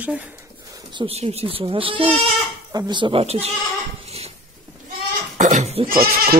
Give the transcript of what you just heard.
Subskrypcji z dzwoneczkiem, aby zobaczyć wykład.